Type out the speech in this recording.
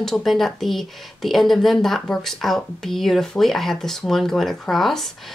Gentle bend at the end of them. That works out beautifully. I have this one going across.